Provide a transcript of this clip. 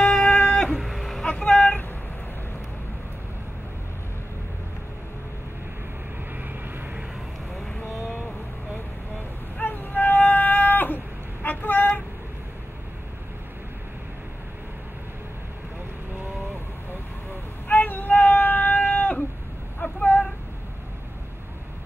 أكبر. الله أكبر. الله أكبر. الله أكبر. الله أكبر.